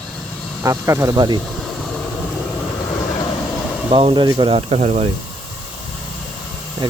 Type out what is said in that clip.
8 কাঠার বাড়ি, বাউন্ডারি করে 8 কাঠার বাড়ি।